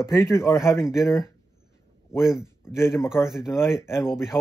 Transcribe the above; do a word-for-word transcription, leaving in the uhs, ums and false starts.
The Patriots are having dinner with J J McCarthy tonight and will be